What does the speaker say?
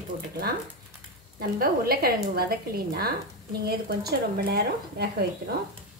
போட்டுக்கலாம். நம்ம உருளைக்கிழங்கு வதக்கலின்னா நீங்கள் இது கொஞ்சம் ரொம்ப நேரம் வேக வைக்கணும்.